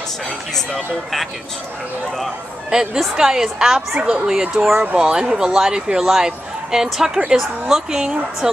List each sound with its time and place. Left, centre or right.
0.6 s speech: centre
2.7 s speech: centre
3.9 s speech: right